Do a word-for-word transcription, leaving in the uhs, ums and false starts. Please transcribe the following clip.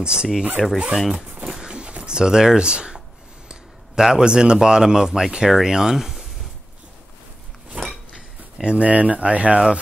See everything. So there's, that was in the bottom of my carry-on. And then I have